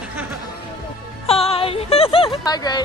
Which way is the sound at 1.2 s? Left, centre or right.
Centre.